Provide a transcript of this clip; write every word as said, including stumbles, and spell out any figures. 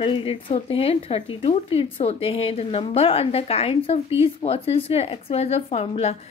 Teats होते हैं? Thirty two teats होते हैं। The number and the kinds of teats possessed X Y the formula.